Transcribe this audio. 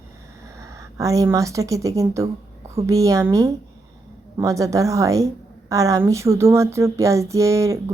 আর এই মাছটা খেতে কিন্তু খুবই মজাদার হয়। আর আমি শুধুমাত্র পেঁয়াজ দিয়ে।